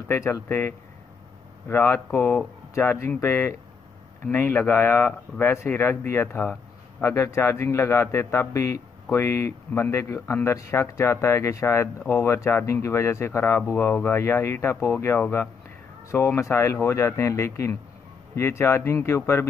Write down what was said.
चलते चलते रात को चार्जिंग पे नहीं लगाया, वैसे ही रख दिया था। अगर चार्जिंग लगाते तब भी कोई बंदे के अंदर शक जाता है कि शायद ओवर चार्जिंग की वजह से ख़राब हुआ होगा या हीट अप हो गया होगा, 100 मसाइल हो जाते हैं। लेकिन ये चार्जिंग के ऊपर भी।